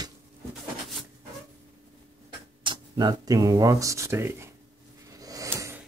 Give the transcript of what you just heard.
Nothing works today.